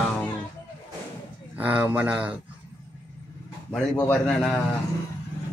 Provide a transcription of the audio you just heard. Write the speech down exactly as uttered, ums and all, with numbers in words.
Mana mana di babarna na.